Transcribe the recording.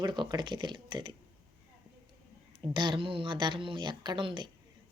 ఒక్కడికే తెలుస్తుంది. ధర్మం అధర్మం ఎక్కడుంది?